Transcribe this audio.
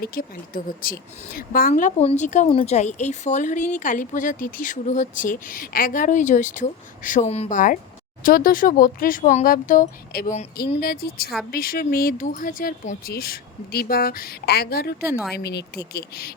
তারিখে পালিত হচ্ছে। বাংলা পঞ্জিকা অনুযায়ী এই ফলহারিণী কালী পূজা তিথি শুরু হচ্ছে 11ই জ্যৈষ্ঠ সোমবার 1432 বঙ্গাব্দ এবং ইংরাজি 26শে মে 2025 দিবা 11টা 9 মিনিট থেকে।